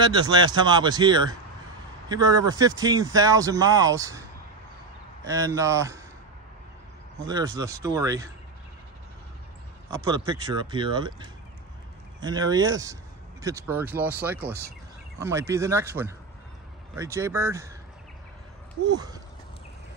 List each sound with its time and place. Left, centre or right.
0.0 s speech: centre
5.2 s speech: centre
7.2 s speech: centre
9.8 s speech: centre
18.9 s speech: centre